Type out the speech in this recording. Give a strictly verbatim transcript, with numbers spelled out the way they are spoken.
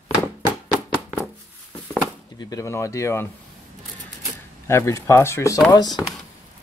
Give you a bit of an idea on average pass-through size.